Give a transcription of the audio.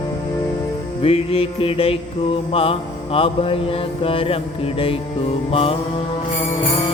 விழி கிடைக்குமா, அபயகரம் கிடைக்குமா?